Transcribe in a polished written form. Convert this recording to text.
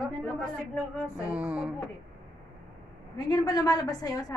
Makasib ng hasan. Hindi. Ganyan ba lumalabas sa'yo sa